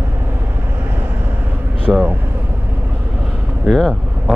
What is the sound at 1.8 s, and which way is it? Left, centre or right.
Vehicle, right.